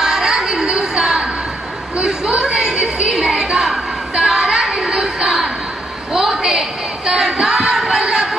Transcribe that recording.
सारा हिंदुस्तान, खुशबू से जिसकी महका सारा हिंदुस्तान, वो थे सरदार वल्लभ।